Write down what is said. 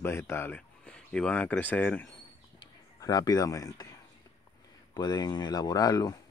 Vegetales y van a crecer rápidamente. Pueden elaborarlo.